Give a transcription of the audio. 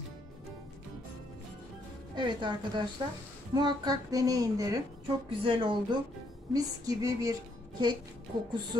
Evet arkadaşlar, muhakkak deneyin derim. Çok güzel oldu. Mis gibi bir kek kokusu.